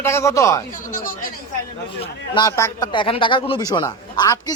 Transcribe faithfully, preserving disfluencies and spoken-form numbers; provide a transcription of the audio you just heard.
টাকা কত হয়? না, টাকা- এখানে টাকার কোনো বিষয় না। আট কেজি।